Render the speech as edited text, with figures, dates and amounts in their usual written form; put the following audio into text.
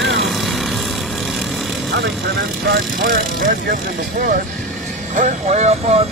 Huntington inside Clint. Bud gives him a push. Clint way up on.